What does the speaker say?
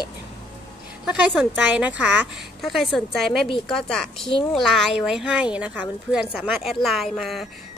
ถ้าใครสนใจนะคะ ถ้าใครสนใจแม่บีก็จะทิ้งไลน์ไว้ให้นะคะเพื่อนๆสามารถ add ไลน์มา